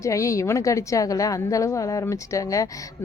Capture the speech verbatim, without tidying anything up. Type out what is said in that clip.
இவனுக்கு அடிச்சாகலை, அந்தளவு அழ ஆரம்பிச்சிட்டாங்க.